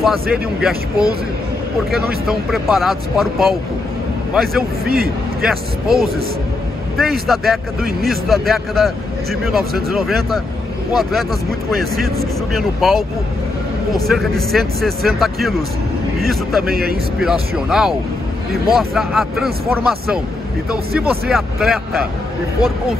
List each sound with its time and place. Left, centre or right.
0.0 s a man's voice: centre
2.2 s a man's voice: centre
4.8 s a man's voice: right
5.4 s a man's voice: centre
14.0 s a man's voice: centre
16.7 s a man's voice: right
17.2 s a man's voice: centre
21.3 s a man's voice: centre